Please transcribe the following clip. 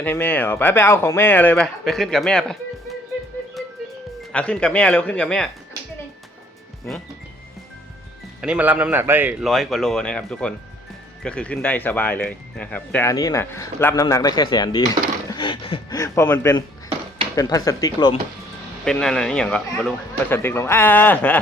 ให้แม่เหรอไปไปเอาของแม่เลยไปไปขึ้นกับแม่ไป เอาขึ้นกับแม่เร็วขึ้นกับแม่ หืม อันนี้มันรับน้ำหนักได้100กว่าโลนะครับ ทุกคน ก็คือขึ้นได้สบายเลยนะครับ แต่อันนี้นะรับน้ำหนักได้แค่แสนดี เพราะมันเป็นพลาสติกลม เป็นอะไรอย่างก็ไม่รู้พลาสติกลม